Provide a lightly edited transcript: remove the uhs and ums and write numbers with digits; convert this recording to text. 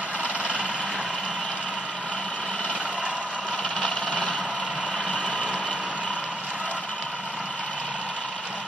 (no speech)